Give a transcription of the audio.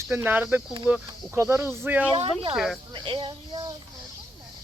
İşte nerede o kadar hızlı yazdım ki. Yazdım. Eğer yazmadım.